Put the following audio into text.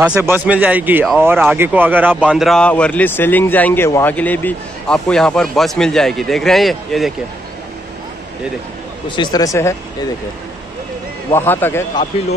यहाँ से बस मिल जाएगी। और आगे को अगर आप बांद्रा वर्ली सेलिंग जाएंगे वहाँ के लिए भी आपको यहाँ पर बस मिल जाएगी। देख रहे हैं ये देखिए, ये देखिए कुछ इस तरह से है। ये देखिए वहाँ तक है, काफ़ी लोग।